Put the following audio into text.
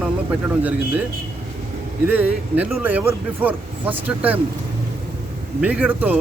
పెట్టడం జరిగింది. ఇది నెల్లూరులో ever before first time మీగడతో.